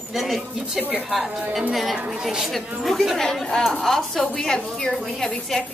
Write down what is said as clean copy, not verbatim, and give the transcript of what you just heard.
Then you tip your hat. And then they tip. And also we have here, we have exactly.